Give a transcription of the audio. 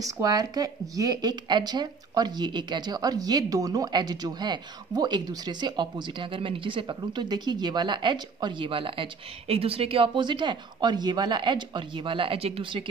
Square का ये एक एज है और ये एक एज है, और ये दोनों एज जो हैं वो एक दूसरे से ऑपोजिट हैं। अगर मैं नीचे से पकड़ूं तो देखिए ये वाला एज और ये वाला एज एक दूसरे के ऑपोजिट है, और ये वाला एज और ये वाला एज एक दूसरे के।